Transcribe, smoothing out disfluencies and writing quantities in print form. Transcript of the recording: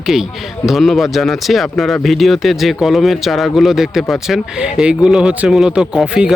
ধন্যবাদ জানাচ্ছি। আপনারা ভিডিওতে যে কলমের চারাগুলো দেখতে পাচ্ছেন, এইগুলো হচ্ছে মূলত কফি।